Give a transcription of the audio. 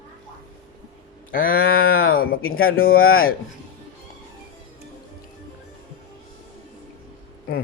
อ้าว มากินข้าวด้วย